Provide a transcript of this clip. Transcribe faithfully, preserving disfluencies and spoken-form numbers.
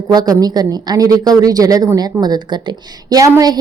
थकवा कमी करणे आणि रिकव्हरी जलद होण्यात मदत करते. यामुळे.